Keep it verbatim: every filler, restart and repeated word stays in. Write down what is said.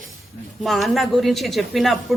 మా అన్న గురించి చెప్పినప్పుడు.